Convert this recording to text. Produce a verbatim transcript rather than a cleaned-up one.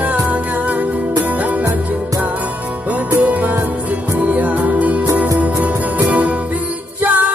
Tanda cinta pedoman setia.